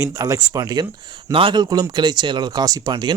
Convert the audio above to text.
Alex Pandian, Nagalkulam கிளை செயலாளர் காசி பாண்டியன்.